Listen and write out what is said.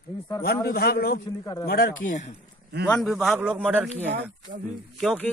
One विभाग लोग murder किए हैं, वन विभाग लोग मर्डर किए हैं, क्योंकि।